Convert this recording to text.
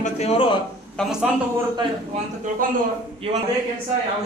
ಅವರು ತಮ್ಮ ಸ್ವಂತ ಊರು ಅಂತ ತಿಳ್ಕೊಂಡು ಈ ಒಂದೇ ಕೆಲಸ ಯಾವ.